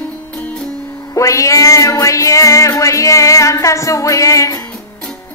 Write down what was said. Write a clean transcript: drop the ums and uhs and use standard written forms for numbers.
ወየ ወየ ወየ ኣንታ ስውየ።